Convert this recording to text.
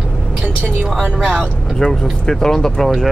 Continue on route. Džiaugsiuos, kai Toronto pravažiavę.